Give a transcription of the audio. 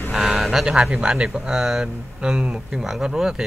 Nói cho hai phiên bản đều có một phiên bản có root thì.